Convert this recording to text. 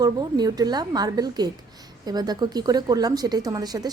করব Nutella marble cake. এবার দেখো কি করে করলাম সেটাই তোমাদের সাথে।